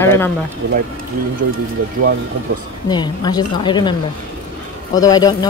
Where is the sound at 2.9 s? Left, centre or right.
Centre.